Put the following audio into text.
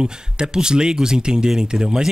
Até pros leigos entenderem, entendeu? Mas